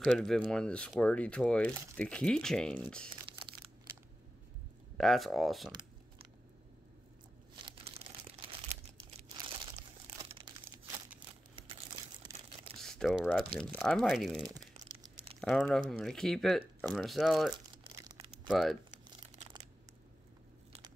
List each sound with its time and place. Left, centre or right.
0.2 s speech: centre
3.3 s a sound: centre
4.9 s speech: centre
9.7 s crumpling: centre
11.7 s a sound: centre
12.7 s camera: centre
13.6 s speech: centre
14.4 s crumpling: centre
15.4 s speech: centre
17.9 s crumpling: centre
18.5 s speech: centre
19.0 s crumpling: centre